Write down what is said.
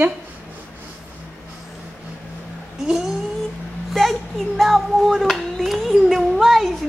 Eita, que namoro lindo, mais